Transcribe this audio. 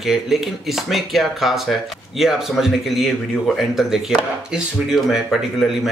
के, लेकिन इसमें क्या खास है ये आप समझने के लिए वीडियो को एंड तक देखिएगा। इस वीडियो में पर्टिकुलरली मैं